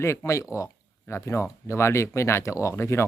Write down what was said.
เลขไม่ออกล่ะพี่น้องหรือว่าเลขไม่น่าจะออกเด้อพี่น้อง